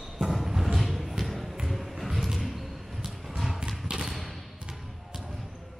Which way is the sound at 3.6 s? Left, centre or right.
Right.